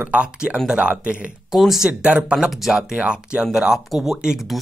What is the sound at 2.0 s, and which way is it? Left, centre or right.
Speech, centre.